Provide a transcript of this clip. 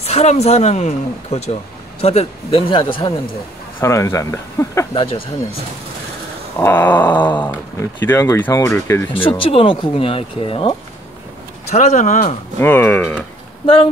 사람 사는 거죠. 저한테 냄새 나죠? 사람 냄새. 사람 냄새 납니다. 나죠, 사람 냄새. 아, 기대한 거 이상으로 이렇게 해주시네요. 쑥 집어넣고 그냥 이렇게, 어? 잘하잖아. 어. 나랑.